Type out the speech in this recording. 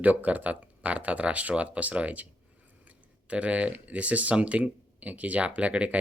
उद्योग करतात भारतात राष्ट्रवाद पसरवायचे. तर दिस is something की जे आपल्याकडे काही.